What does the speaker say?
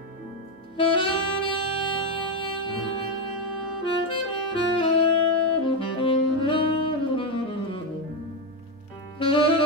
(no speech)